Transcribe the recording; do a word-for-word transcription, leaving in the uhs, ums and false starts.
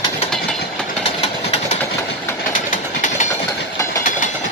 (no speech)